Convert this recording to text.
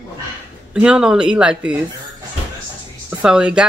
He don't normally eat like this. So it got